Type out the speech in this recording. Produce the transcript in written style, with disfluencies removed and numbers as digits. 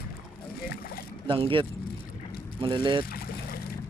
Danggit. Maliliit.